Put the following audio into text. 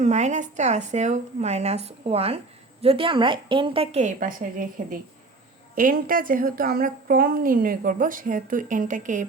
মাইনাসটা আছেও -1। যদি আমরা এনটাকে এই পাশে রেখে দিই, এনটা যেহেতু আমরা ক্রম নির্ণয় করব সেহেতু এনটাকে এই